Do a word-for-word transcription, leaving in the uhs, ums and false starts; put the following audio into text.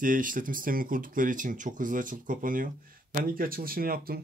Diye işletim sistemini kurdukları için çok hızlı açılıp kapanıyor. Ben ilk açılışını yaptım.